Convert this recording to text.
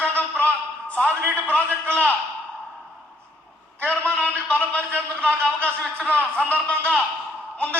సంఘం సాగునీటి ప్రాజెక్టుల తీర్మానాన్ని బలపరిచేందుకు నాకు అవకాశం ఇచ్చిన సందర్భంగా ముందు.